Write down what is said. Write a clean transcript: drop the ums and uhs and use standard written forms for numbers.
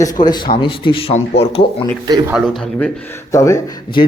বিশেষ করে স্বামী স্ত্রীর সম্পর্ক অনেকটাই ভালো থাকবে। তবে যে